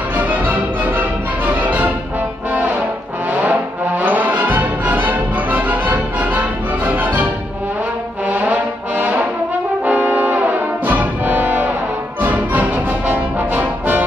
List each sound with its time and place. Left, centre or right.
0.1 s music: right
2.5 s brass instrument: right
3.3 s music: right
8.3 s brass instrument: right